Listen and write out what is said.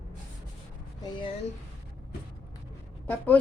Ayan. Tapos,